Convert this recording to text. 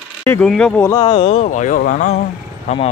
गुंग बोला हो भयो भएन। हम।